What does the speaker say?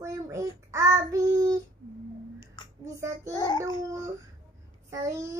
Ik Abi. Bisa tidur. Serius.